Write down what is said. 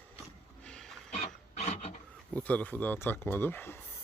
Bu tarafı daha takmadım.